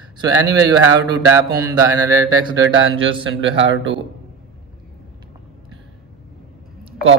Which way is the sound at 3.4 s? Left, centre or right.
Right.